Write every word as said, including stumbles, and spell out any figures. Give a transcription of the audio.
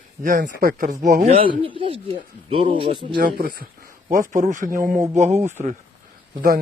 Я інспектор з благоустрою. Не, подожди. Здорово вас. Я прис... У вас порушення умов благоустрою в даній.